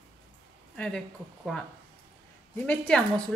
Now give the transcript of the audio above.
Ed ecco qua. Li mettiamo.